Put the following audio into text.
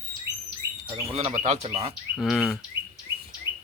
அதுக்குள்ளே நம்ம தாளிச்சிடலாம். ம்.